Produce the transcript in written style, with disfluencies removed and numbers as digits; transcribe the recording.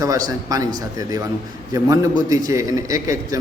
સવાર સાંજ પાણી સાથે દેવાનું. જે મંદબુદ્ધિ છે એને એક એક ચમચી.